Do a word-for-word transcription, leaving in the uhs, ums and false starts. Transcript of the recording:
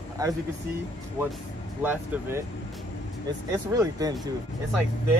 As you can see, what's left of it. It's, it's really thin too. It's like thin.